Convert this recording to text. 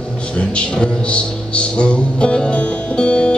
French press slow.